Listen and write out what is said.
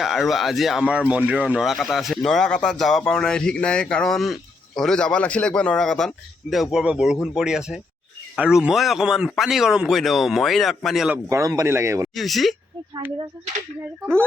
আৰু আজি আমাৰ মন্দিৰৰ নৰা কাটা আছে। নৰা কাটাত যাব পাৰোঁ নাই ঠিক নাই, কাৰণ হ'লেও যাব লাগিছিল একবাৰ নৰা কাটাত। এতিয়া ওপৰৰ পৰা বৰষুণ পৰি আছে আৰু মই অকণমান পানী গৰম কৰি দিওঁ। মইনাক পানী অলপ গৰম পানী লাগে বোলে। কি হৈছে?